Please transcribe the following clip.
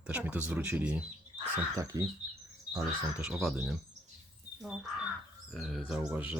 Też mi to zwrócili. Są ptaki, ale są też owady, nie? No. Zauważ, że